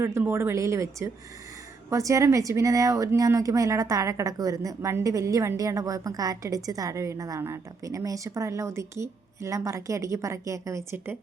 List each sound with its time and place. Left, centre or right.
0.0 s a woman's voice: right